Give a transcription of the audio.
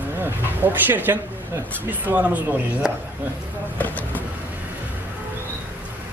O pişerken biz soğanımızı doğrayacağız abi.